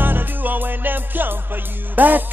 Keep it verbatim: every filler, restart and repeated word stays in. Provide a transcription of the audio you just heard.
Do when them come for you? Bad.